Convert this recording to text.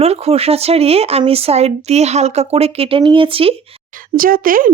খোসা ছাড়িয়ে আমি সাইড দিয়ে হালকা করে কেটে নিয়েছি, যাতে।